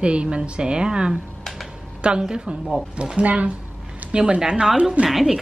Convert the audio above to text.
Thì mình sẽ cân cái phần bột, bột năng. Như mình đã nói lúc nãy thì.